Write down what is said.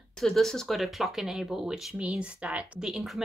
So this has got a clock enable, which means that the increment